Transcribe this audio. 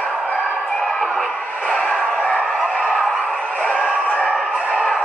Or win.